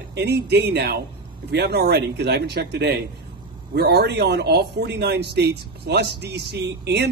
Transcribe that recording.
Any day now, if we haven't already, because I haven't checked today, we're already on all 49 states plus DC and